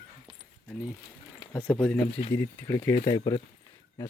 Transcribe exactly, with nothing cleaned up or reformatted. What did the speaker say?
आणि असं पद्धतीने आमची दिदी तिकडे खेळत आहे परत.